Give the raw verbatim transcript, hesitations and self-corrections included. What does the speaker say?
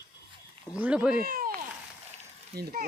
உள்ள பாரு. இந்த.